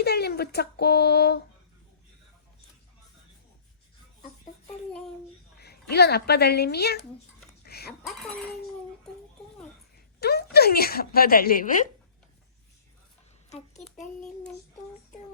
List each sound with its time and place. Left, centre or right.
0.0 s speech: left
5.9 s speech: left
7.6 s cutlery: left
10.2 s speech: left